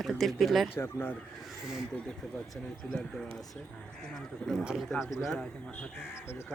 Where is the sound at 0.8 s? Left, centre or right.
Left.